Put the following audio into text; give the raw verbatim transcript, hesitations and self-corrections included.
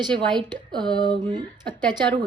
असे वाईट अत्याचार होत.